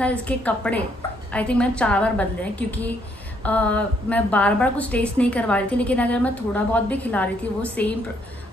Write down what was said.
इसके कपड़े I think मैंने 4 बार बदले हैं, क्योंकि मैं बार बार कुछ टेस्ट नहीं करवा रही थी, लेकिन अगर मैं थोड़ा बहुत भी खिला रही थी वो सेम।